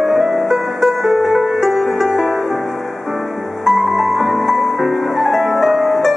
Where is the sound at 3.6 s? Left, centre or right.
Centre.